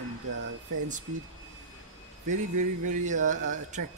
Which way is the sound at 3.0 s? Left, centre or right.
Right.